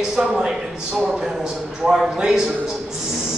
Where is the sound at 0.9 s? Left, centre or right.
Right.